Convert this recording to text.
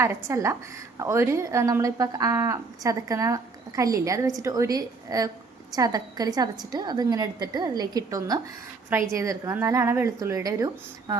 അരച്ചല്ല, ഒരു നമ്മളിപ്പോൾ ആ ചതക്കുന്ന കല്ലില്ല, അത് വെച്ചിട്ട് ഒരു ചതക്കൽ ചതച്ചിട്ട് അതിങ്ങനെ എടുത്തിട്ട് അതിലേക്ക് ഇട്ടൊന്ന് ഫ്രൈ ചെയ്തെടുക്കണം. എന്നാലാണ് വെളുത്തുള്ളിയുടെ ഒരു